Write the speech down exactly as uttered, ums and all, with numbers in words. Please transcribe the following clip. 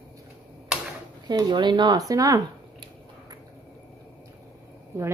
Ok, vô lên nó xin nó.